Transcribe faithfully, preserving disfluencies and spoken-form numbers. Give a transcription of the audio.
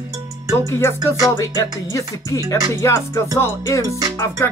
Только я сказал, и это языки, это я сказал M C Афган.